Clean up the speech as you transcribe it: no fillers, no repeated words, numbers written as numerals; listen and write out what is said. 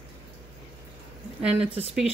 And it's a species.